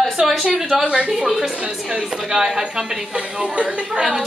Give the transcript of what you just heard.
So I shaved a dog right before Christmas because the guy had company coming over, and the